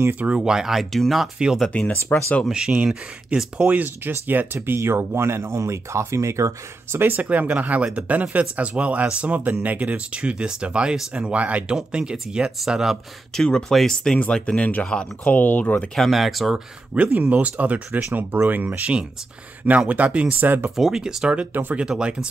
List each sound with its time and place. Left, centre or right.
0.1 s speech: centre
1.7 s speech: centre
2.5 s speech: centre; by 7.0 s right
7.0 s speech: right; by 13.0 s centre
13.3 s speech: centre
15.9 s speech: centre
16.9 s speech: right
20.7 s speech: centre